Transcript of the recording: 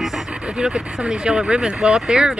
If you look at some of these yellow ribbons, well, up there.